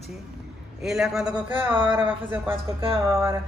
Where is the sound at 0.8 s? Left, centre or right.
Centre.